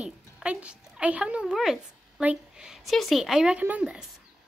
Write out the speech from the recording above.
I have no words. Like, seriously, I recommend this.